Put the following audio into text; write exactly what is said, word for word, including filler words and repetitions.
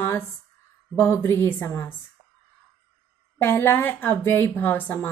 बहुव्रीहि समास। पहला है अव्ययी भाव समास।